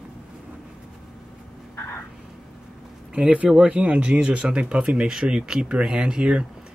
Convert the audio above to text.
And if you're working on jeans or something puffy, make sure you keep your hand here.